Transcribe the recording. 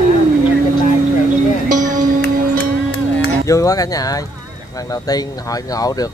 Vui quá cả nhà ơi, lần đầu tiên hội ngộ được.